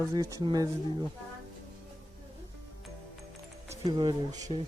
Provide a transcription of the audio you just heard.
Vazgeçilmez diyor. Tipi böyle bir şey.